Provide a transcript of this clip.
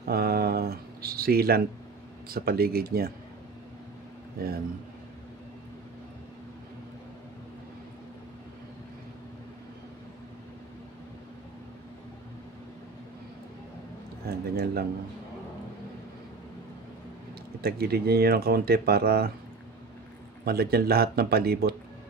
Sealant sa paligid niya. Ayan. Ayan, ganyan lang. Itagilid niyo ng kaunti para malagyan lahat ng palibot.